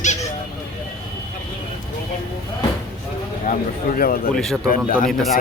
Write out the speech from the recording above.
পুলিশের তদন্ত নিতেছে।